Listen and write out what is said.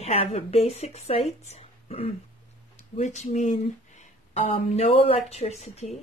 Have basic sites, which mean no electricity.